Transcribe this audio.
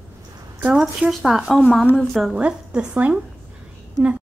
Go up to your spot. Oh, Mom moved the lift, the sling? Nothing.